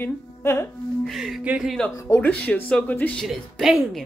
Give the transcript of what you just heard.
Get it? 'Cause you know, oh, this shit is so good. This shit is banging.